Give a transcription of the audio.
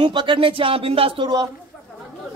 मुँह पकड़ने छी अहाँ, बिंदास तोड़ू। आउ।